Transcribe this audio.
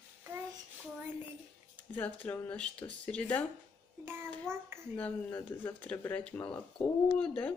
Завтра у нас что, среда? Да, вот. Нам надо завтра брать молоко, да?